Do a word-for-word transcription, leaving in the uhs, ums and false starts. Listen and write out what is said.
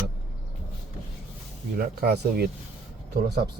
วีระคาร์เซอร์วิส โทรศัพท์